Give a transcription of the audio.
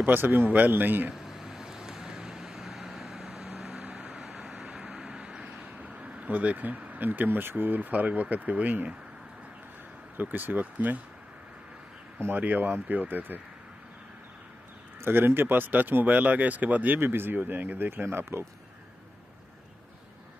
पास अभी मोबाइल नहीं है। वो देखें, इनके मशगूल फारग वक्त के वही हैं जो किसी वक्त में हमारी आवाम के होते थे। अगर इनके पास टच मोबाइल आ गया, इसके बाद ये भी बिज़ी हो जाएंगे, देख लेना आप लोग।